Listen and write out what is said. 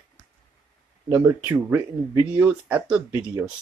Number 2, written videos at the video